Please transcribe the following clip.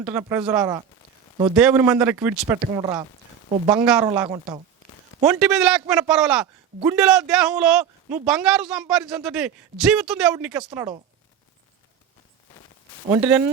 అంటున్న ప్రజలారా, నువ్వు దేవుని మందిరానికి విడిచిపెట్టకుండా నువ్వు బంగారం లాగా ఉంటావు. ఒంటి మీద లేకపోయినా పర్వాలా, గుండెలో దేహంలో నువ్వు బంగారు సంపాదించినంతటి జీవితం దేవుడు నీకు ఇస్తున్నాడు. ఒంటి నిండా.